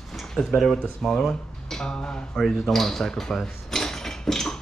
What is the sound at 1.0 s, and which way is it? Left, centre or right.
Speech, centre.